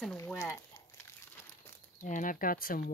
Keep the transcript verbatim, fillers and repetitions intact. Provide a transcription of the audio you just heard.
And wet. And I've got some